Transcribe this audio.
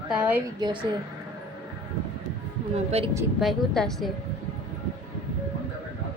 તાવ આવી ગયો છે. આમાં પરીક્ષિતભાઈ હુતા છે.